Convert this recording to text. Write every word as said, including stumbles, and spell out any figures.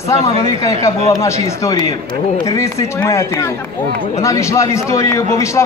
Сама велика, яка була в нашій історії, тридцять метрів. Вона війшла в історію, бо війшла.